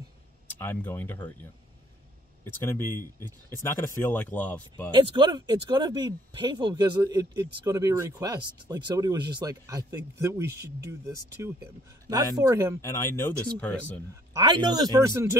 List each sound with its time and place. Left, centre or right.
0.5 s speech: centre
3.2 s speech: centre
3.5 s speech: centre
4.9 s speech: centre
12.1 s speech: centre
12.8 s speech: centre
14.3 s speech: centre